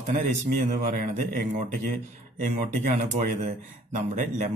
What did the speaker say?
രശ്മി എന്ന് പറയുന്നത് എങ്ങോട്ടേക്കാണ് പോയത്? നമ്മുടെ